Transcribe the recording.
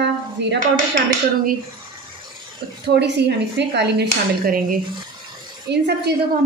ज़ीरा पाउडर शामिल करूँगी। तो थोड़ी सी हम इसमें काली मिर्च शामिल करेंगे। इन सब चीज़ों को हम